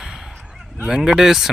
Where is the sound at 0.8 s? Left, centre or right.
Centre.